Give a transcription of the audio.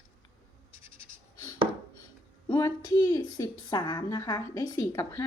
งวดที่ 13 นะคะ ได้ 4 กับ